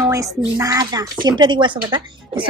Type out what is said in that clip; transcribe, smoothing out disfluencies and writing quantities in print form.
No es nada. Siempre digo eso, ¿verdad? Eso.